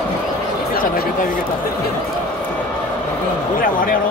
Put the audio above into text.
ピッチャー投げるタイミングやった。俺らもあれやろ。